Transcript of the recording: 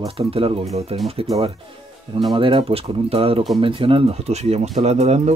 Bastante largo y lo tenemos que clavar en una madera, pues con un taladro convencional nosotros iríamos taladrando.